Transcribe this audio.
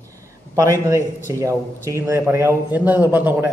പറയുന്നതേ ചെയ്യാവൂ, ചെയ്യുന്നതേ പറയാവൂ എന്ന നിർബന്ധം കൂടെ.